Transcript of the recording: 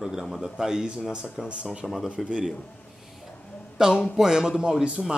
Programa da Thaís e nessa canção chamada Fevereiro. Então, poema do Maurício.